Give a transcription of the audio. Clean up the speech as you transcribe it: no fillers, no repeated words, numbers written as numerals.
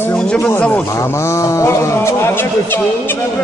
Non ci pensavo più. Mamma.